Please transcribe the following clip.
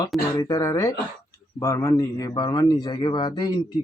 Bore ítarare Bormar nigiyé, Bormar nizaigói baade inti.